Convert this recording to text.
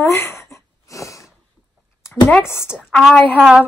Next, I have